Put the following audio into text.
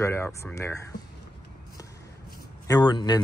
Strut out from there. And then